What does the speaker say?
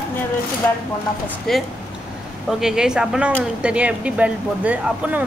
வச்சு பேட்டில் பண்ணலாம் first. Okay guys, அப்போனா உங்களுக்கு தெரியும் எப்படி பேட்டில் போகுது. அப்போ நம்ம.